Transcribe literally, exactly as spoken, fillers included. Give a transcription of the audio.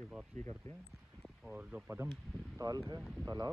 वापसी करते हैं। और जो पदम ताल है, तालाब।